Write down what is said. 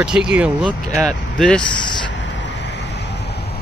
We're taking a look at this.